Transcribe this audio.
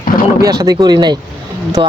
এখনো বিয়া শাদী করি নাই। তো।